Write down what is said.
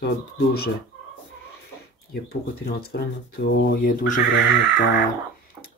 To duže je pukotina otvorena, to je duže vreme da.